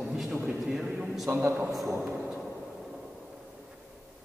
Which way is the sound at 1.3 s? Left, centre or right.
Right.